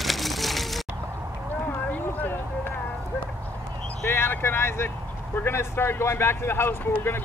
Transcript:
Okay, Annika and Isaac, we're gonna start going back to the house, but we're gonna